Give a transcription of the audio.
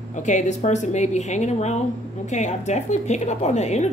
Okay, this person may be hanging around. Okay, I'm definitely picking up on that energy.